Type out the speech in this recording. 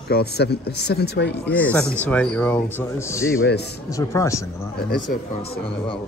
God, 7 to 8 years. 7 to 8 year olds. That is, Gee whiz. Is there a pricing on that? Is there a pricing on it? Well,